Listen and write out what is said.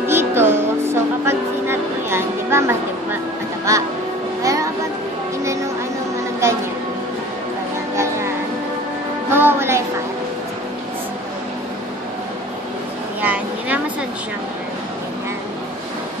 Dito, so kapag sinat mo yan, di ba mas mataba? Pero kapag inano-ano mo ng ganyan, ganyan, ganyan, mawawala yung fat. Yan, minamassage lang yan. Ganyan.